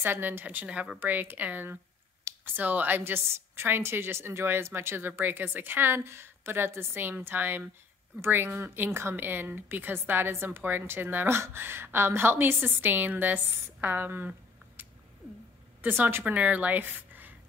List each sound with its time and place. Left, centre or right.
0.0 s a woman's voice: right
15.8 s a woman's voice: right